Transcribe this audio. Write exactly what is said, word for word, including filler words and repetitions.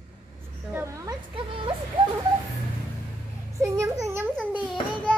Gemes, gemes, gemes. Senyum-senyum sendiri.